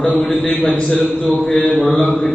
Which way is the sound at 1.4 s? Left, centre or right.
Centre.